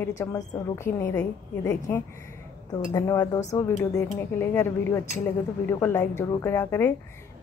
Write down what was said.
मेरी चम्मच तो रुक ही नहीं रही, ये देखें। तो धन्यवाद दोस्तों वीडियो देखने के लिए। अगर वीडियो अच्छी लगे तो वीडियो को लाइक ज़रूर करा करें।